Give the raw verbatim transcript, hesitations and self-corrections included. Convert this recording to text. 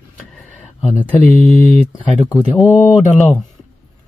À nó thế thì hai đứa cụ thì ô đã lâu.